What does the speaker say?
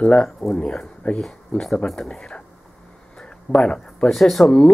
La unión, aquí, en esta parte negra. Bueno, pues eso.